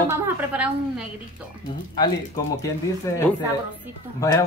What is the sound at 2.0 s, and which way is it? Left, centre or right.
Speech, centre.